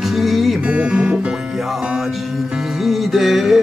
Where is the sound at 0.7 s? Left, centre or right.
Centre.